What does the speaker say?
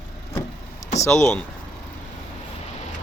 Салон.